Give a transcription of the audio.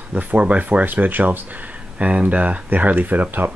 The 4x4 Exped shelves, and they hardly fit up top.